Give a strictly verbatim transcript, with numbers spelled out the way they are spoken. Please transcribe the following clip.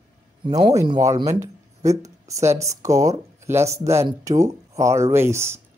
No involvement with Z score less than two always.